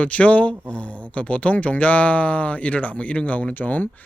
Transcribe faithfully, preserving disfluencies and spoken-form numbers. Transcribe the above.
좋죠. 어, 그 보통 종자 이르라 뭐 이런 거하고는 좀.